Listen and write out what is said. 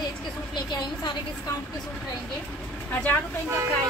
Range के suit लेके आई हूँ, सारे डिस्काउंट के सूट रहेंगे। 1000 रुपये इनका प्राइस।